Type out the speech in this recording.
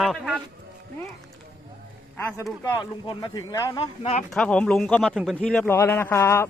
อ่ะสรุปก็ลุงพลมาถึงแล้วเนาะนะครับ ครับผมลุงก็มาถึงเป็นที่เรียบร้อยแล้วนะครับ